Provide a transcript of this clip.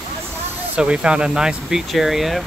So we found a nice beach area.